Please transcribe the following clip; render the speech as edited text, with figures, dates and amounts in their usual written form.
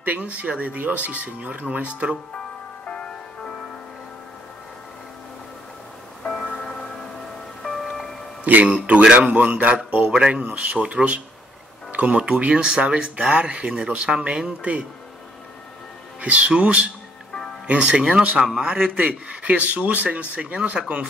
De Dios y Señor nuestro. Y en tu gran bondad obra en nosotros, como tú bien sabes dar generosamente. Jesús, enséñanos a amarte. Jesús, enséñanos a confiar.